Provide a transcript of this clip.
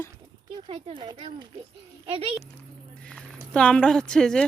কেউ খাইতো না এটা। তো আমরা হচ্ছে যে।